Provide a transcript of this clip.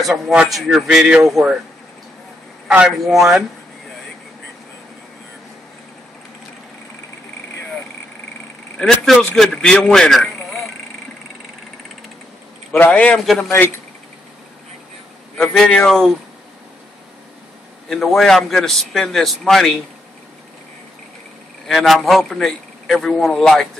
I'm watching your video where I won. And it feels good to be a winner. But I am going to make a video in the way I'm going to spend this money, and I'm hoping that everyone will like